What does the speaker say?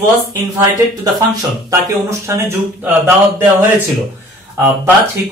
Was invited to the function, তাকে অনুষ্ঠানে দাওয়াত দেওয়া হয়েছিল। But he